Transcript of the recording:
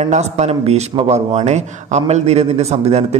രണ്ടാം സ്ഥാനം ഭീഷ്മപർവമാണ്. അമൽ നീരദിന്റെ സംവിധാനത്തിൽ.